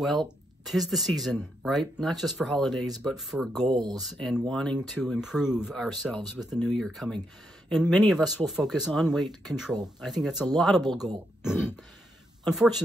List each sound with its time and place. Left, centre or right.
0.0 s speech: centre
3.6 s speech: centre
4.0 s speech: centre
11.4 s a sound: centre
12.5 s speech: centre